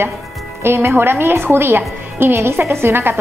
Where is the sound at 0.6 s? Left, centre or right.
Right.